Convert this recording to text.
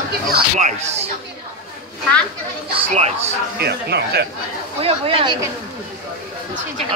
Slice. Huh? Slice. Yeah, no, that. 不要不要。